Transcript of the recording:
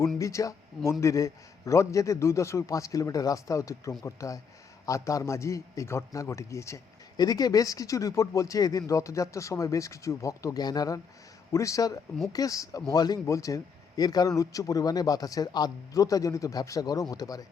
গুন্ডিচা মন্দিরে রথ যেতে 2.5 কিলোমিটার রাস্তা অতিক্রম করতে হয়, আর তার মাঝেই এই ঘটনা ঘটে গিয়েছে। এদিকে বেশ কিছু রিপোর্ট বলছে এদিন রথযাত্রার সময় বেশ কিছু ভক্ত জ্ঞান হারান। উড়িষ্যার মুকেশ মহালিং বলছেন এর কারণ উচ্চ পরিমাণে বাতাসের আর্দ্রতাজনিত ভ্যাপসা গরম হতে পারে।